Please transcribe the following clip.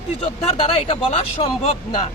মুক্তিযোদ্ধার দ্বারা এটা বলা সম্ভব না।